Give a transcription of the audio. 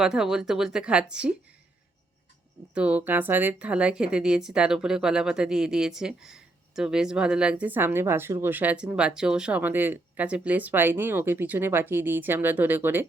কথা বলতে বলতে খাচ্ছি। তো কাঁসারের থালায় খেতে দিয়েছি, তার উপরে কলা পাতা দিয়ে দিয়েছে। তো বেশ ভালো লাগছে। সামনে ভাসুর বসে আছেন, বাচ্চা অবশ্য আমাদের কাছে প্লেস পাইনি, ওকে পিছনে পাঠিয়ে দিয়েছি আমরা ধরে করে।